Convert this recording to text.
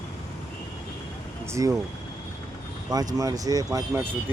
જીઓ 5 માળ છે, 5 માળ સુધી.